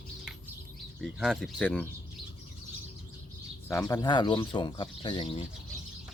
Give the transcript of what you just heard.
ปีก50 เซน3,500รวมส่งครับ ถ้าอย่างนี้